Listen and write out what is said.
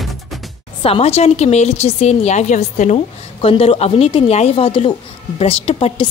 సమాజానికి మేలు చేసే న్యాయ వ్యవస్థను కొందరు అవినీతి న్యాయవాదులు భ్రష్టు.